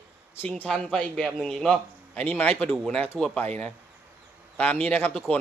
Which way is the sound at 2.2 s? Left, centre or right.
Left.